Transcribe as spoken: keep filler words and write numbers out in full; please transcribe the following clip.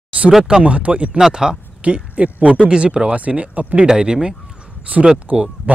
सूरत का महत्व इतना था कि एक पोर्टुगीजी प्रवासी ने अपनी डायरी में सूरत को।